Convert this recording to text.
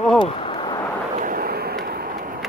Oh.